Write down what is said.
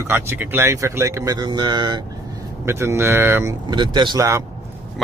Hartstikke klein vergeleken met een Tesla.